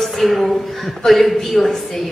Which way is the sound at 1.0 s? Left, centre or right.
Centre.